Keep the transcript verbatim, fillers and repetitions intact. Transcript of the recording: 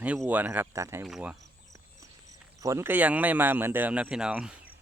ให้วัวนะครับ ตัดให้วัว ฝนก็ยังไม่มาเหมือนเดิมนะพี่น้อง